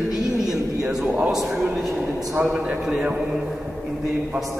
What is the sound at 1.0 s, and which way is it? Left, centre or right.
Speech, right.